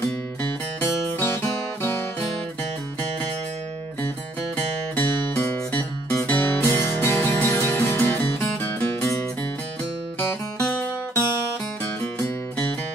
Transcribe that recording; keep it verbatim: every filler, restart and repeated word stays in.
(no speech)